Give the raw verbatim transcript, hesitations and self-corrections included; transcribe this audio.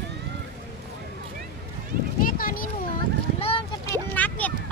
นี่ตอนนี้หนูเริ่มจะเป็นนักเก็บ